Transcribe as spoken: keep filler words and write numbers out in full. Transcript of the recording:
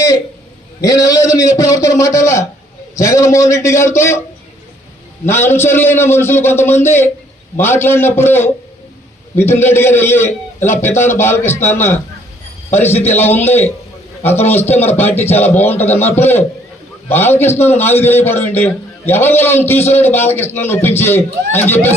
నేను వెళ్ళలేదు, నేను ఎప్పుడు ఎవరితో మాట్లాడాల. జగన్మోహన్ రెడ్డి గారితో నా అనుచరులైన మనుషులు కొంతమంది మాట్లాడినప్పుడు మిథున్ రెడ్డి గారు వెళ్ళి ఇలా పితాని బాలకృష్ణ అన్న పరిస్థితి ఇలా ఉంది, అతను వస్తే మన పార్టీ చాలా బాగుంటది అన్నప్పుడు బాలకృష్ణ అన్న నాకు తెలియపోవడం ఏంటి, ఎవరిలో తీసుకురాడు బాలకృష్ణ ఒప్పించి అని చెప్పేసి.